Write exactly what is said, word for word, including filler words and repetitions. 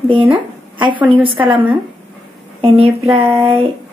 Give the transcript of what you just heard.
बेनो आइफन इउस खालामो। बेनिफ्राय।